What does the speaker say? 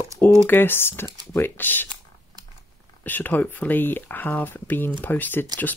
August, which should hopefully have been posted just